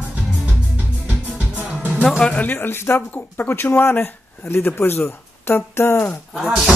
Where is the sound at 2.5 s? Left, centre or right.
Left.